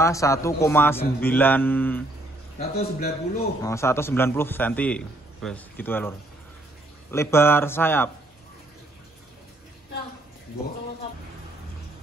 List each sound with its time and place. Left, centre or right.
0.0 s a man's voice: centre
2.6 s a man's voice: left
3.6 s a man's voice: centre